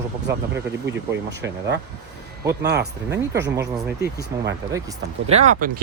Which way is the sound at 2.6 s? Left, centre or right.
Right.